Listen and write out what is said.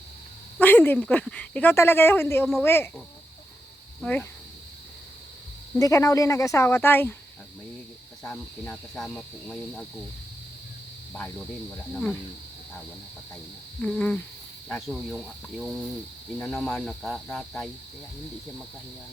Ay, hindi ko. Ikaw talaga yung hindi umuwi. Opo. Uy. Hindi ka na uli nag-asawa, tay. Ah, may kasama, kinakasama po ngayon ako. Balo rin, wala naman asawa na, patay na. Kaso yung ina naman nakaratay, kaya hindi siya makahinga.